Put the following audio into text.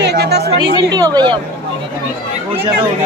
रीजेंटी हो गई अब। बहुत ज़्यादा हो गया।